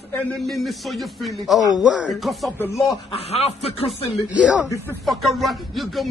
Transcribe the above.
Enemy, so you feel it. Oh, what? Because of the law, I have to conceal it. Yeah. If you fuck around, you go.